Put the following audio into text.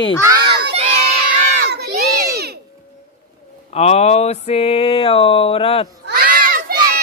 औ से औरत।